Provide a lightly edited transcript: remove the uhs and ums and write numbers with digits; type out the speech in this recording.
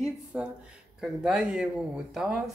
Когда я его вытаскиваю.